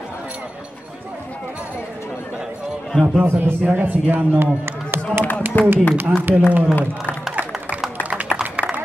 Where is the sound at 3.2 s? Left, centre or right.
Right.